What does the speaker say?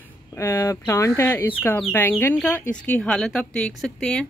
Plant है इसका बैंगन का, इसकी हालत आप देख सकते हैं।